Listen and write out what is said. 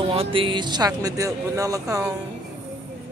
Want these chocolate dip vanilla cones?